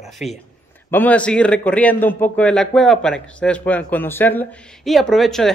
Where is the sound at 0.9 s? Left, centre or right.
Centre.